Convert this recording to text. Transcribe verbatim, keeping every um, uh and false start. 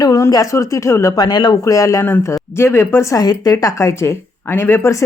ढवळून गॅसवरती ठेवलं. पाण्याला उकळी आल्यानंतर जे वेपर्स आहेत ते टाकायचे आणि वेपर्स.